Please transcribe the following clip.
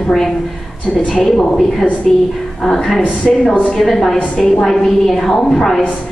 Bring to the table, because the kind of signals given by a statewide median home price.